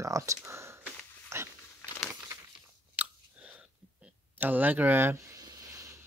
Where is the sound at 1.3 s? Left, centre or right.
Right.